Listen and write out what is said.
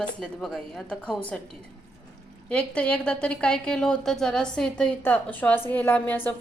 बसलेत बघा हे आता खाऊसाठी. एक तर एकदा तरी काय केलं होतं, जरासं इथं इथं श्वास घ्यायला आम्ही असं.